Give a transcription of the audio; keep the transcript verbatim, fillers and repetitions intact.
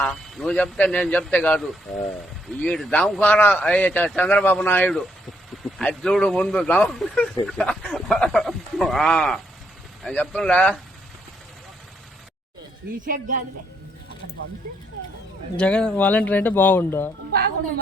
నువ్వు చెప్తే నేను చెప్తే కాదు. ఈడు దమకార అయ్యే చ- చంద్రబాబు నాయుడు అది చూడు ముందు దమ ఆ, నేను చెప్తున్నా. జగన్ వాలంటీర్ అంటే బాగుండు.